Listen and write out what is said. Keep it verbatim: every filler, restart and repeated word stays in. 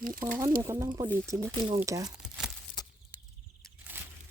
อ่อนกำลังพอดีกินเด้อพี่น้องจ้า